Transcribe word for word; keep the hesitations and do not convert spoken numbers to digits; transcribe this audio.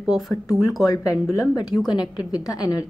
Of a tool called pendulum, but you connect it with the energy.